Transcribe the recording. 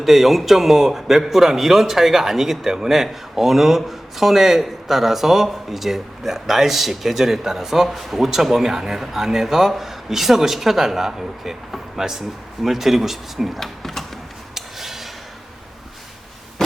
0. 몇 그램 이런 차이가 아니기 때문에 어느 선에 따라서 이제 날씨, 계절에 따라서 그 오차 범위 안에서 희석을 시켜달라 이렇게 말씀을 드리고 싶습니다.